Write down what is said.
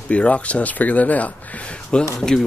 Be rocket science to figure that out. Well, I'll give you